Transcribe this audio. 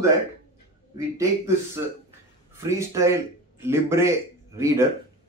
That we take this Freestyle Libre reader.